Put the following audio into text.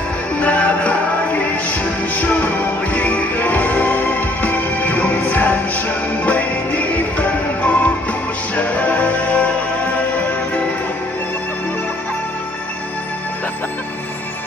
哪怕一生数落银河，用残生为你奋不顾身。